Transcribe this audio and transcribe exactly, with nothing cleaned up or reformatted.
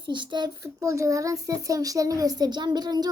İşte futbolcuların size sevinçlerini göstereceğim. Birinci.